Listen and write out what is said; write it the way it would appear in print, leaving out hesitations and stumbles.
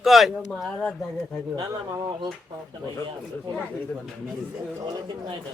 কয়।